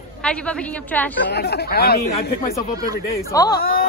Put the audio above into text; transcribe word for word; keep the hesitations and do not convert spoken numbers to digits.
How do you feel about picking up trash? I mean, I pick myself up every day, so. Oh.